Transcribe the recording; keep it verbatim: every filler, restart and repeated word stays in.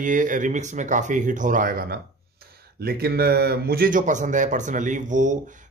ये रिमिक्स में काफ़ी हिट हो रहा है गाना, लेकिन मुझे जो पसंद है पर्सनली वो